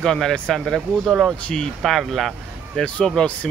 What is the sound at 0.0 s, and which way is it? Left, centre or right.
Speech, centre.